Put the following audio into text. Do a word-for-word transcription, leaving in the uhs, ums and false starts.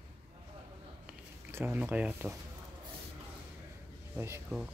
Kano kaya to? Rice cooker.